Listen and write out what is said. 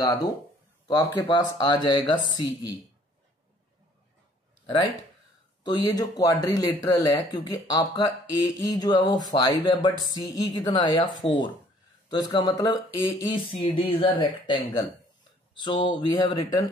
लगा दूं तो आपके पास आ जाएगा CE, right. तो ये जो क्वाड्रिलेटरल है, क्योंकि आपका AE जो है वो 5 है, बट CE कितना आया 4, तो इसका मतलब AECD is a rectangle. So we have written.